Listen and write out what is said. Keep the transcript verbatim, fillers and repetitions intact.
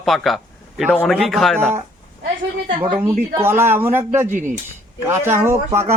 পাকা, এটা অনেকেই খায় না। মোটামুটি কলা এমন একটা জিনিস, কাঁচা হোক পাকা।